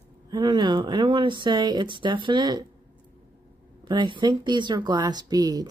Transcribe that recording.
I don't know. I don't want to say it's definite, but I think these are glass beads.